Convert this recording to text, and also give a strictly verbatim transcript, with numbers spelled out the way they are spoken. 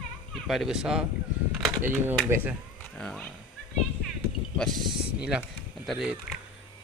Kipas dia besar. Jadi memang best lah. Ha. Kipas ni lah antara.